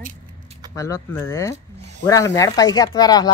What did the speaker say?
మళ్ళీ వస్తుంది అది. ఊరు అసలు మేడ పైకి ఎత్తవారు అసలు.